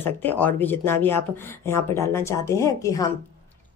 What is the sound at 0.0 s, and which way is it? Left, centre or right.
Speech, centre.